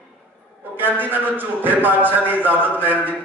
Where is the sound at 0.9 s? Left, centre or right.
Right.